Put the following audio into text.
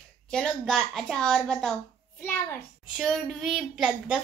चलो अच्छा और बताओ। Flowers. Should we pluck the